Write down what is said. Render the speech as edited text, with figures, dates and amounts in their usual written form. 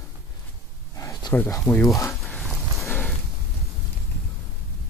疲れた。もういいわ。